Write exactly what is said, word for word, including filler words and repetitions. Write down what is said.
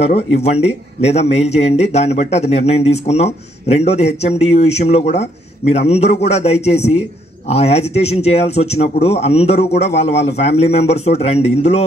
ఇవ్వండి లేదా మెయిల్ చేయండి, దాన్ని బట్టి అది నిర్ణయం తీసుకుందాం. రెండోది హెచ్ఎండిఏ విషయంలో కూడా మీరందరూ కూడా దయచేసి ఆ యాజిటేషన్ చేయాల్సి వచ్చినప్పుడు అందరూ కూడా వాళ్ళ వాళ్ళ ఫ్యామిలీ మెంబర్స్ తోటి రండి. ఇందులో.